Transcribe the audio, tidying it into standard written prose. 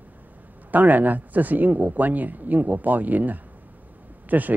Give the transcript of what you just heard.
当然呢，这是因果观念、因果报应呢，这是。